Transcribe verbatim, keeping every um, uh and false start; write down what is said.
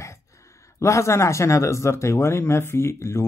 لاحظ أنا عشان هذا إصدار تايواني ما في اللي هو.